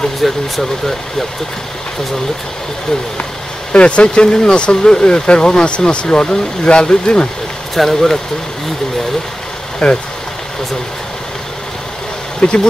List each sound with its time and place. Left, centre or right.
0.2 s speech: centre
3.7 s speech: left
7.7 s speech: centre
9.8 s speech: left
12.4 s speech: left